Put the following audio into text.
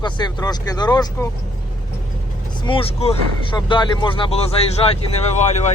Косив трошки дорожку, смужку, щоб далі можна було заїжджати і не вивалювати.